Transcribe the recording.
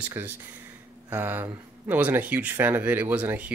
Because I wasn't a huge fan of it. It wasn't a